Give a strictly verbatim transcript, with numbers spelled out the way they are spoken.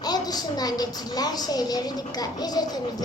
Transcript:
Ev dışından getirilen şeyleri dikkatlice temizlemek.